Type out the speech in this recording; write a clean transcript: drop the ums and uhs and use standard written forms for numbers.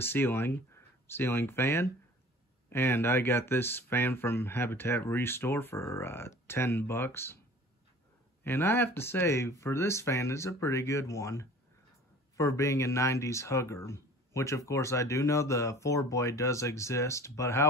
Ceiling fan. And I got this fan from Habitat Restore for 10 bucks. And I have to say, for this fan, it's a pretty good one for being a 90s hugger. Which, of course, I do know the 4-blade does exist, but how